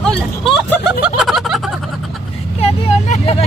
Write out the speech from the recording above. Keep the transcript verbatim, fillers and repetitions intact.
कह दी।